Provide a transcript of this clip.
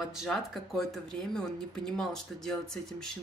Поджат какое-то время, он не понимал, что делать с этим щенком.